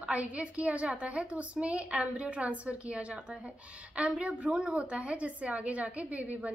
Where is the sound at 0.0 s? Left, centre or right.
Right.